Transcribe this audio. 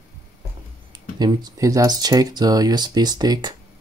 Let us check the USB stick.